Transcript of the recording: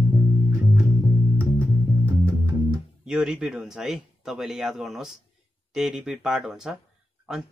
यो repeat हुन्छ है, तपाईले याद गर्नुहोस्, त्यही रिपिट पार्ट हुन्छ। अनि।